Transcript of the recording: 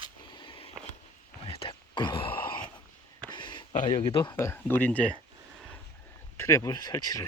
됐고. 아, 여기도 노린재 트랩을 설치를.